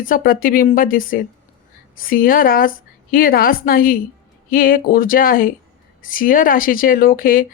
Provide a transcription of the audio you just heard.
प्रतिबिंब दिसेल. सिंह रास ही रास नाही, ही एक ऊर्जा आहे. सिंह राशीचे लोक हे.